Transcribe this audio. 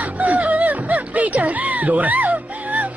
Peter, இதோ வரேன்.